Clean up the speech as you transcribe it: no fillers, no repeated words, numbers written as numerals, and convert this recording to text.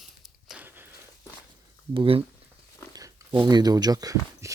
Bugün 17 Ocak.